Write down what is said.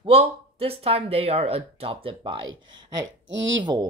Well, this time they are adopted by an evil